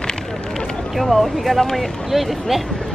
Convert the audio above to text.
今日はお日柄も良いですね。